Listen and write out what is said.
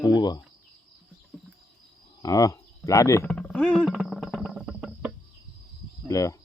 ปูป่ะ อ๋อ ปลาดิ เลย